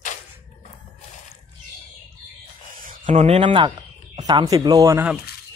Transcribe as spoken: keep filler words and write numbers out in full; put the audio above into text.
ขนุนนี้น้ำหนักสามสิบโลนะครับ